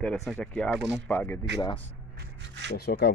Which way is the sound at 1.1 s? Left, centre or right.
Left.